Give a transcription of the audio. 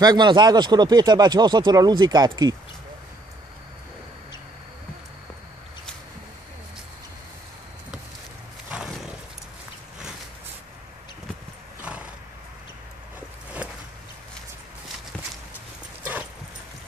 Megvan az ágaskodó, Péter bácsi, hozhatod a luzikát ki.